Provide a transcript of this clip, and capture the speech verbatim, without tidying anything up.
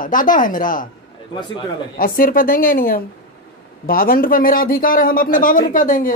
दादा है मेरा। तुम अस्सी रुपया लो। अस्सी रुपये देंगे नहीं हम, बावन रुपये मेरा अधिकार है, हम अपने बावन रुपया देंगे।